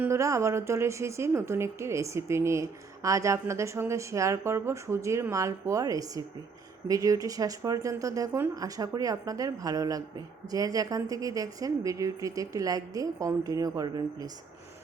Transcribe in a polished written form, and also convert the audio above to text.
বন্ধুরা, আবারও চলে এসেছি নতুন একটি রেসিপি নিয়ে। আজ আপনাদের সঙ্গে শেয়ার করব সুজির মালপোয়া রেসিপি। ভিডিওটি শেষ পর্যন্ত দেখুন, আশা করি আপনাদের ভালো লাগবে। যে যেখান থেকেই দেখছেন ভিডিওটিতে একটি লাইক দিয়ে কন্টিনিউ করবেন প্লিজ।